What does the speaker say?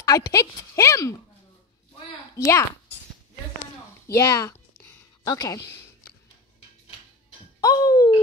I picked him. Yeah. Yes or no? Yeah. Okay. Oh.